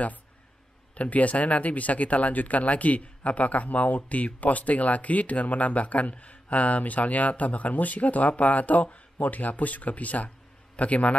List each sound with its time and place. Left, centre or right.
1.1 s a man's voice: left